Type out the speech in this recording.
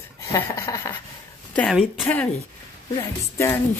Tammy, Tammy, Rex Tammy.